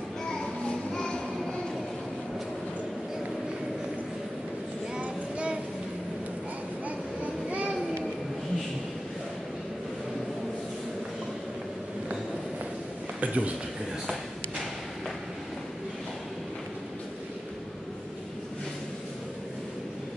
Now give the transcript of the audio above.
Пойдем, Зотика, я.